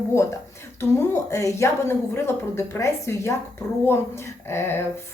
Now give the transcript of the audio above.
Робота. Тому я би не говорила про депресію як про